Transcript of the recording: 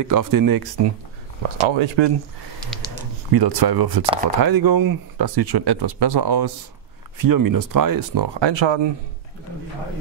Auf den nächsten, was auch ich bin. Wieder zwei Würfel zur Verteidigung. Das sieht schon etwas besser aus. 4 minus 3 ist noch ein Schaden.